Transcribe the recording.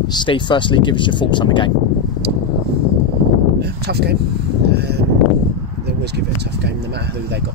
Steve, firstly, give us your thoughts on the game. Tough game. They always give it a tough game, no matter who they got.